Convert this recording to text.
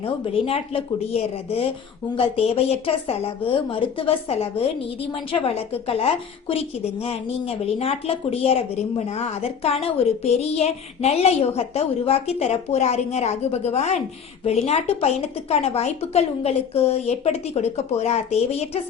வெளிநாட்டில் குடியேறது உங்கள் தேவையற்ற செலவு, மருத்துவ செலவு, நீதிமன்ற வழக்குகளை குறிக்குதுங்க. நீங்க வெளிநாட்டில் குடியேற விரும்பினா அதற்கான ஒரு பெரிய நல்ல யோகத்தை உருவாக்கி தரப்போறாருங்க ராகு பகவான். வெளிநாட்டு பயணத்துக்கான வாய்ப்புகள் உங்களுக்கு ஏற்படுத்தி கொடுக்க போறார். தேவையற்ற